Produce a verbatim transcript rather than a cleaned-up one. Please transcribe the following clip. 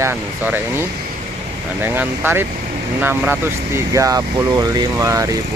Sore ini dengan tarif enam ratus tiga puluh lima ribu.